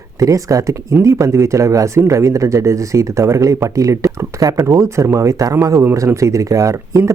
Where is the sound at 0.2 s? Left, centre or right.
Right.